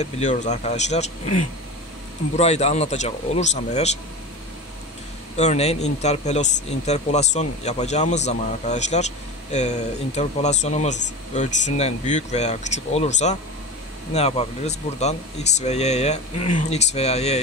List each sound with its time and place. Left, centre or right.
0.0 s speech: left
5.4 s speech: left